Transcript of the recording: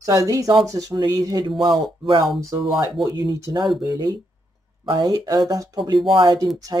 So these answers from the hidden realms are like what you need to know, really, right? That's probably why I didn't take.